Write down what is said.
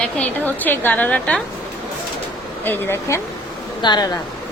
দেখেন এটা হচ্ছে গারারাটা, এই যে দেখেন গারারা।